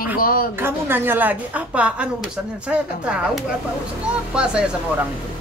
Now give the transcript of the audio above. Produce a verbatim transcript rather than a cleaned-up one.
Nyenggol gitu. Kamu nanya lagi apaan urusannya? Saya nggak tahu apa urusan apa saya sama orang itu.